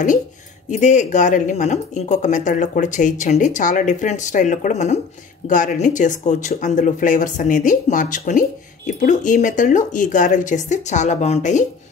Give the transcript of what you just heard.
ఇదే గారెల్ని మనం ఇంకొక మెథడ్లో కూడా చేయించండి. చాలా డిఫరెంట్ స్టైల్లో కూడా మనం గారెల్ని చేసుకోవచ్చు, అందులో ఫ్లేవర్స్ అనేది మార్చుకొని. ఇప్పుడు ఈ మెథడ్లో ఈ గారెలు చేస్తే చాలా బాగుంటాయి.